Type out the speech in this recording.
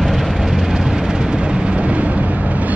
(no speech)